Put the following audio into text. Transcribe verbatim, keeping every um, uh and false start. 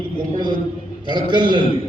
ಕೊಪ್ಪಳದ ತಳಕಲ್ನಲ್ಲಿ.